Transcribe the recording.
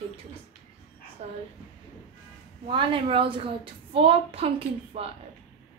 So 1 emerald go to 4 pumpkin 5.